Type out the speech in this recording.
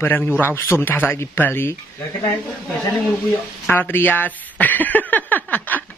Barang nyura usum cah saiki bali. Lah kita itu biasanya ngono kuwi yo. Alat rias.